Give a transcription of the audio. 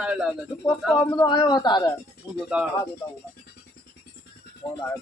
આવ્યો લાગે છે. કોક કોમનો આવ્યો તારે. હું જોતા. હા, જોતા હું. ફોન આવ્યો.